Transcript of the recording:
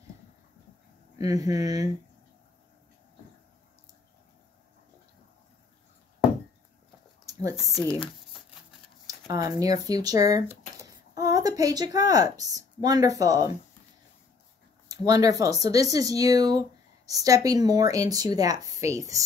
Let's see. Near future. Oh, the Page of Cups. Wonderful. Wonderful. So this is you stepping more into that faith,